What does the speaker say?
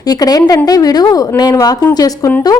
ఇక్కడ ఏంటంటే వీడు నేను వాకింగ్ చేసుకుంటూ